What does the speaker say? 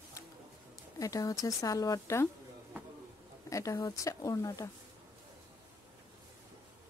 এটা হচ্ছে সালোয়ারটা, এটা হচ্ছে ওড়নাটা।